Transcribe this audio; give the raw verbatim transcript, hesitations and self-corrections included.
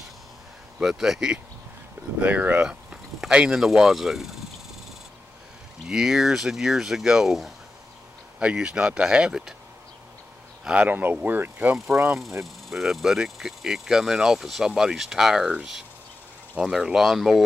But they, they're a pain in the wazoo. Years and years ago, I used not to have it. I don't know where it come from, but it, it come in off of somebody's tires on their lawnmower.